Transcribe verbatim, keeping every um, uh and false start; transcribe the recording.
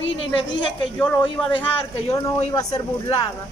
Vine y le dije que yo lo iba a dejar, que yo no iba a ser burlada.